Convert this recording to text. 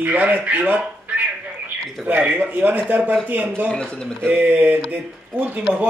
Y van a estar partiendo de últimos.